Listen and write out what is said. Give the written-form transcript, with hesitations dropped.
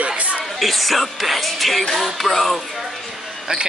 It's the best table, bro. Okay.